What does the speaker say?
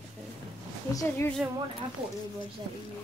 He said using one Apple earbuds that you use.